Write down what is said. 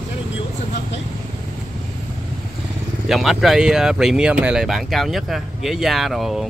Dòng Attrage Premium này là bản cao nhất ha, ghế da rồi.